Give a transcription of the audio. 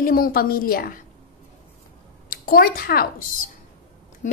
Mong pamilya. Courthouse.